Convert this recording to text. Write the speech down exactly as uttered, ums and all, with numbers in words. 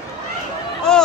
Oh.